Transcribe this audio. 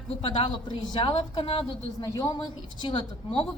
Випадало, приїжджала в Канаду до знайомих і вчила тут мову.